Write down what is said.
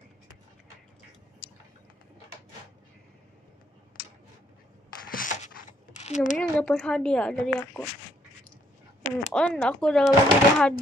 Namanya dapat hadiah dari aku. On aku udah bagi dia hadiah.